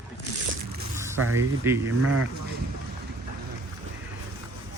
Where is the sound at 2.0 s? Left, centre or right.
Right.